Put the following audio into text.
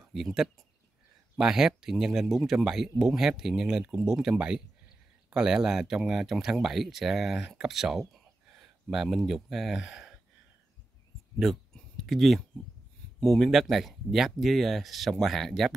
Diện tích 3 hecta thì nhân lên 470, 4 hecta thì nhân lên cũng 470. Có lẽ là trong tháng 7 sẽ cấp sổ. Và Minh Dũng được cái duyên mua miếng đất này giáp với sông Ba Hạ, giáp.